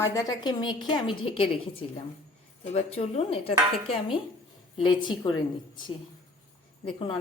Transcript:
ময়দাটাকে মেখে আমি ঢেকে রেখেছিলাম। এবার চলুন এটার থেকে আমি লেচি করে নিচ্ছি। দেখুন।